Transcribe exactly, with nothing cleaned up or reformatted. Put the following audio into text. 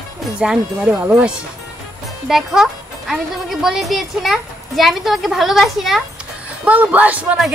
যে আমি তোমারে ভালোবাসি। দেখো, আমি তোমাকে বলে দিয়েছি না যে আমি তোমাকে ভালোবাসি না। ভালোবাসবা না।